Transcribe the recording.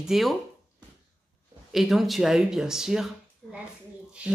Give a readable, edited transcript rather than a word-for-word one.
Vidéo. Et donc tu as eu bien sûr la Switch.